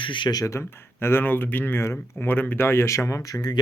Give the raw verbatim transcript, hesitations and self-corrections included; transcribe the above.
Düşüş yaşadım. Neden oldu bilmiyorum. Umarım bir daha yaşamam. Çünkü